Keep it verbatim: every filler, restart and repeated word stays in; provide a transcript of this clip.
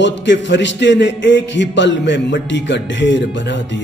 मौत के फरिश्ते ने एक ही पल में मट्टी का ढेर बना दिया।